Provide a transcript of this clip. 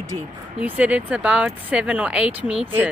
Deep. You said it's about 7 or 8 meters.